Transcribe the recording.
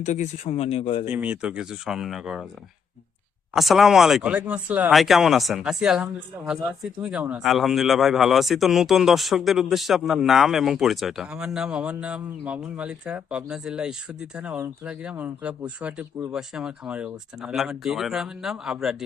তো কিছু সম্মানীয় করা যায়। সীমিত কিছু সম্মান করা যায়। আসসালামু আলাইকুম। ওয়ালাইকুম আসসালাম। ভাই কেমন আছেন? আছি আলহামদুলিল্লাহ ভালো আছি, তুমি কেমন আছো? আলহামদুলিল্লাহ ভাই ভালো আছি। তো নতুন দর্শকদের উদ্দেশ্যে আপনার নাম এবং পরিচয়টা। আমার নাম মামুন মালিথা, পাবনা জেলা ঈশ্বরদী থানা, অরণখোলা গ্রাম, অরণখোলা পশুহাটের পূর্ব পাশে আমার খামারের অবস্থান। আর আমার ডেইরি আপনার খামারের নাম? ফার্মের নাম আবরা।